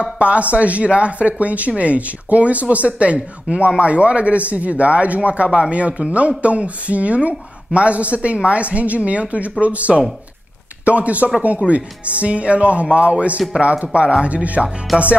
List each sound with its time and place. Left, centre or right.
0.0 s a woman's voice: right
14.9 s music: centre